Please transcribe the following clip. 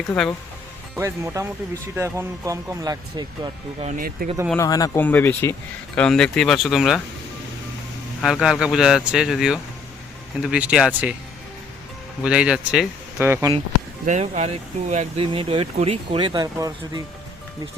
দেখতে থাকো। গাইজ, মোটামুটি বৃষ্টিটা এখন কম কম লাগছে একটু একটু, কারণ এর থেকে তো মনে হয় না কমবে বেশি, কারণ দেখতেই পারছো তোমরা হালকা হালকা বোঝা যাচ্ছে যদিও, কিন্তু বৃষ্টি আছে বোঝাই যাচ্ছে। তো এখন যাই হোক, আর একটু 1-2 মিনিট ওয়েট করি, করে তারপর যদি বৃষ্টি।